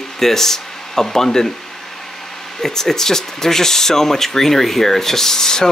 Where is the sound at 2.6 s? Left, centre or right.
Centre.